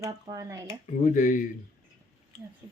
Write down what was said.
बाप्पा आणायला. उद्या येईल. असं.